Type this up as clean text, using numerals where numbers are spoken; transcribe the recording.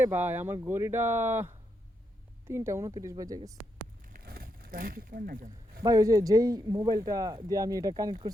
ভাই, আমার ঘড়িটা 3টা 29 বাজে গেছে। টাইম ঠিক করেন না কেন? ভাই, ওই যে যেই মোবাইলটা দিয়ে আমি এটা কানেক্ট করছি।